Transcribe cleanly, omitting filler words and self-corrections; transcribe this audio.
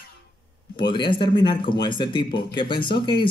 Podrías terminar como este tipo que pensó que hizo